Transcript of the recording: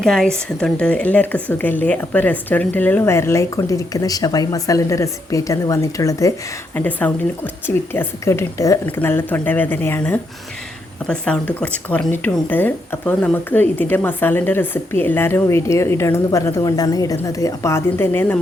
Guys, അതുണ്ട് എല്ലാവർക്കും സുഖമല്ലേ? അപ്പോൾ റെസ്റ്റോറൻറ്റിലെല്ലാം വൈറലായിക്കൊണ്ടിരിക്കുന്ന ഷവായി മസാലേന്റെ റെസിപ്പി ആയിട്ടാണ് വന്നിട്ടുള്ളത്. അതിന്റെ സൗണ്ടിന് കുറച്ച് വ്യത്യാസമൊക്കെ ഇട്ടിട്ട് എനിക്ക് നല്ല തൊണ്ടവേദനയാണ്. അപ്പോൾ സൗണ്ട് കുറച്ച് കുറഞ്ഞിട്ടുണ്ട്. അപ്പോൾ നമുക്ക് ഇതിന്റെ മസാലേന്റെ റെസിപ്പി എല്ലാവരും വീഡിയോ ഇടണമെന്ന് പറഞ്ഞത് കൊണ്ടാണ് ഇടുന്നത്. അപ്പോൾ ആദ്യം തന്നെ.